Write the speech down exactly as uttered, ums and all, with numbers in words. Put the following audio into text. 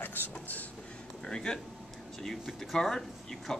Excellent. Very good. So you pick the card, you cut.